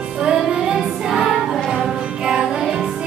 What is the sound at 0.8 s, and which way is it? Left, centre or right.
Music, centre.